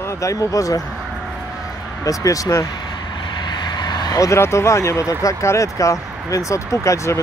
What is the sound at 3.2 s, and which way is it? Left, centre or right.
Vehicle, left.